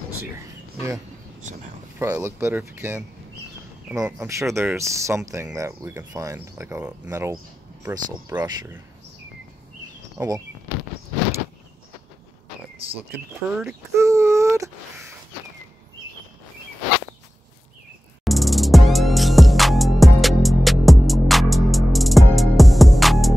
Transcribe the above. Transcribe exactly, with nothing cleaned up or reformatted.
Here. Yeah. Somehow. Probably look better if you can. I don't, I'm sure there's something that we can find, like a metal bristle brush or... Oh well. But it's looking pretty good.